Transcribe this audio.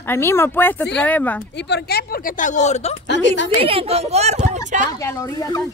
Al mismo puesto otra vez va. ¿Y por qué? Porque está gordo. Aquí siguen con gordo, muchachos. A la orilla.